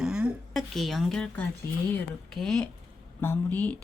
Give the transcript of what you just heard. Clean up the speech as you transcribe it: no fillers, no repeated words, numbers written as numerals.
이렇게 연결까지 이렇게 마무리.